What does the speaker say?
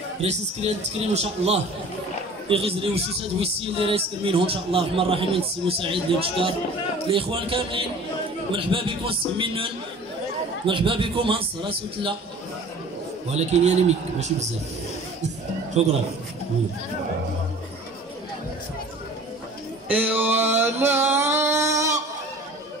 Ra as nskr yan ttekrim in ca Allah. Iɣ izri wussus-ad wis sin lli ra iskr minhu in ca Allah الرحمن الرحيم, السي مساعد اللي نشكر. الإخوان كاملين، مرحبا بكم s tgemmi-nnun. مرحبا بكم، han ssehra sul tella. ولكن yan imik, ماشي بزاف. شكرا. Iwa la.